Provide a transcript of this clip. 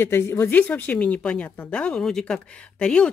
Это, вот здесь вообще мне непонятно, да, вроде как тарелочка.